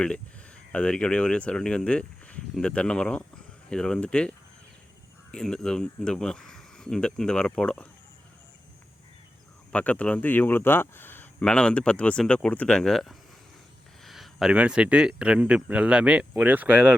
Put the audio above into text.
வீடு அது வரைக்கும் அப்படியே ஒரே சரௌண்டிங் வந்து இந்த தென்னை மரம். இதில் வந்துட்டு இந்த இந்த இந்த இந்த வரப்போடும் பக்கத்தில் வந்து இவங்களுக்கு தான் மேலே வந்து 10% கொடுத்துட்டாங்க. அருமையான சைட்டு. ரெண்டு எல்லாமே ஒரே ஸ்கொயராக.